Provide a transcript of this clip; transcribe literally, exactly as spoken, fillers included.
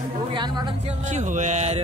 के हो यार?